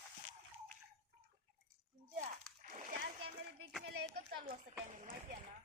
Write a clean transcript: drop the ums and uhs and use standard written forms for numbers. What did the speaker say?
तुमच्या चार कॅमेरे पैकी मला एकच चालू असतं कॅमेरा, माहिती आहे ना?